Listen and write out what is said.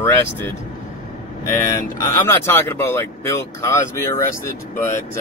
Arrested. And I'm not talking about like Bill Cosby arrested, but